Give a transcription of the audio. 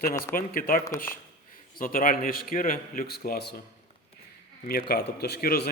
Частина спинки також з натуральної шкіри люкс класу. М'яка, тобто шкіру.